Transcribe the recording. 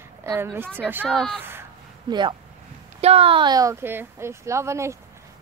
Ich zwar schaff. Ja. Ja, okay. Ich glaube nicht.